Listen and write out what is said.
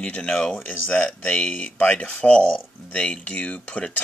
Need to know is that they, by default, they do put a